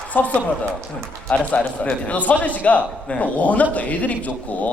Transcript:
섭섭하다. 알았어, 알았어. 네. 또 서진 씨가 네. 또 워낙 또 애드립 좋고.